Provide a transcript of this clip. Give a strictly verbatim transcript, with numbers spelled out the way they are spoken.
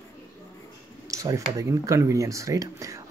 Sorry for the inconvenience, right?